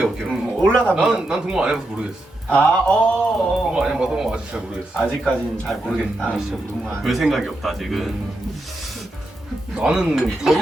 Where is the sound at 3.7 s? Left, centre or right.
Centre.